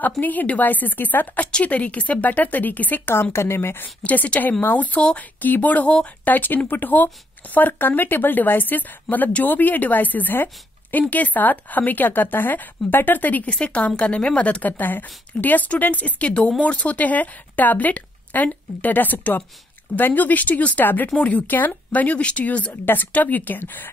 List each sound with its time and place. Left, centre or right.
0.2 s speech: left
3.1 s speech: left
3.8 s speech: left